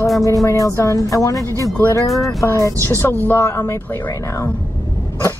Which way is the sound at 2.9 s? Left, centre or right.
Left.